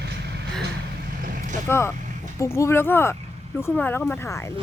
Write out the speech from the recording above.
แล้วก็ปุ๊บปุ๊บแล้วก็ลุกขึ้นมาแล้วก็มาถ่าย